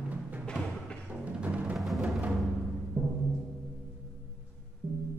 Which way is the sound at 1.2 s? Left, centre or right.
Right.